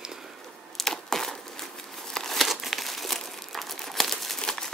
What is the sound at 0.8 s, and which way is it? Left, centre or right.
Crumpling, centre.